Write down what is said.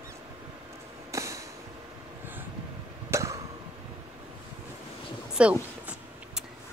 So.